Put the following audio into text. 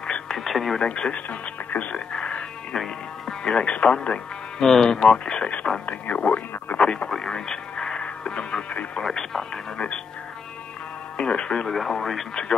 continue in existence because, you know, you're expanding, your market's expanding, you know, the people that you're reaching, the number of people are expanding, and it's, you know, it's really the whole reason to go.